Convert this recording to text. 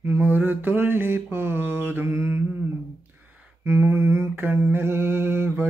ஒரு துள்ளி போதும் முன் கண்ணில்.